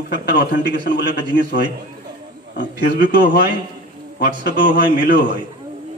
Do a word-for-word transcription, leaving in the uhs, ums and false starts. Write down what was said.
Factor authentication বলে একটা জিনিস হয়, ফেসবুকেও হয়, হোয়াটসঅ্যাপেও হয়, মেলেও হয়।